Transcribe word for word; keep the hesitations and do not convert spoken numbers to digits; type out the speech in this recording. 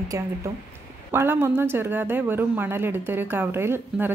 വാങ്ങിക്കാൻ കിട്ടും. വളമൊന്നും ചേർക്കാതെ വെറും മണലെടുത്തൊരു കവറിൽ നിറ.